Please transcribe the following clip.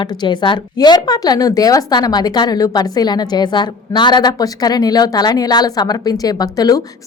చేశారు. ఏర్పాట్లను దేవస్థానం అధికారులు పరిశీలన చేశారు. నారద పుష్కరిణిలో తలనీలాలు సమర్పించే భక్తులు